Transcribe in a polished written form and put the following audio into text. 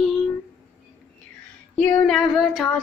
You never thought.